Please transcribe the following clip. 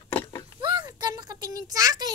Bakit ka nakatingin sa akin?